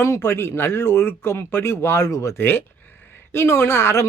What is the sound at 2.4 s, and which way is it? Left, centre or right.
Speech, left.